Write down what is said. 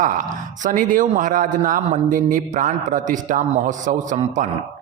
શનિદેવ મહારાજના મંદિરની પ્રાણ પ્રતિષ્ઠા મહોત્સવ સંપન્ન.